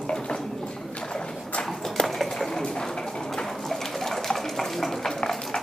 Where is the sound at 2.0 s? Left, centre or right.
Centre.